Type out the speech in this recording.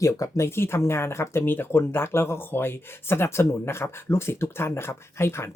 กี่ยวกับในที่ทำงานนะครับ จะมีแต่คนรักแล้วก็คอยสนับสนุนนะครับ ลูกศิษย์ทุกท่านนะครับ ให้ผ่าน